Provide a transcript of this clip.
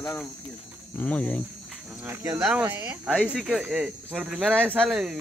Muy bien. Ajá, aquí andamos. Ahí sí que por primera vez sale.